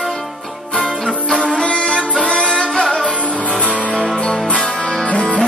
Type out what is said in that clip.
And the funny people keep.